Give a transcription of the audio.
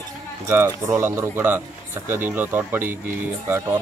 ఇంకా కుర్రోళ్ళందరూ కూడా చక్కగా దీంట్లో తోడ్పడి ఈ యొక్క.